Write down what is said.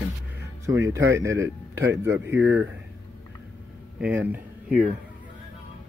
So when you tighten it, it tightens up here and here.